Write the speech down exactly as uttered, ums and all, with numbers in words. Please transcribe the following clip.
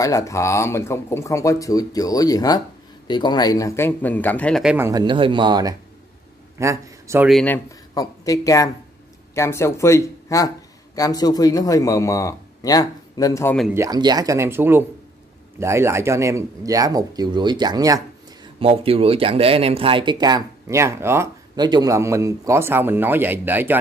Phải là thợ, mình không cũng không có sửa chữa gì hết. Thì con này là cái mình cảm thấy là cái màn hình nó hơi mờ nè ha, sorry anh em. Không, cái cam cam selfie ha, cam selfie nó hơi mờ mờ nha, nên thôi mình giảm giá cho anh em xuống luôn, để lại cho anh em giá một triệu rưỡi chẳng nha, một triệu rưỡi chẳng để anh em thay cái cam nha. Đó, nói chung là mình có sao mình nói vậy để cho.